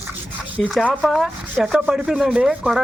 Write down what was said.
ఈ చేప ఎట్టో పడిపోయిందండి.